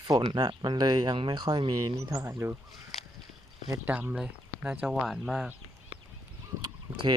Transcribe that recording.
ฝนอะมันเลยยังไม่ค่อยมีนี่เท่าไหร่ดู เม็ดดำเลย น่าจะหวานมาก โอเค